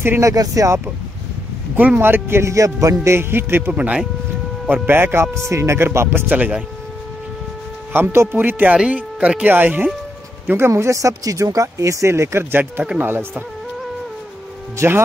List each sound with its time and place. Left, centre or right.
0.2 s speech: right
2.0 s a man's voice: right
3.7 s speech: right
4.8 s a man's voice: right
5.9 s speech: right
7.9 s speech: right
10.7 s speech: right
14.8 s a man's voice: right